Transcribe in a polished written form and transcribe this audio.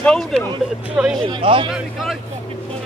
Told him it's raining. Huh?